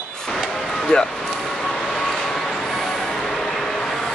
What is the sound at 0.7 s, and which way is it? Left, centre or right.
Music, centre.